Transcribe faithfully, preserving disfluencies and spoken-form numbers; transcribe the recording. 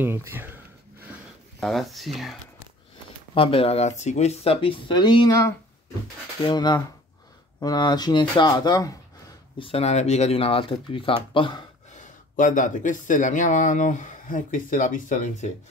Finiti. Ragazzi, vabbè ragazzi, questa pistolina che è una, una cinesata, questa è una replica di una Walther P P K. Guardate, questa è la mia mano e questa è la pistola in sé.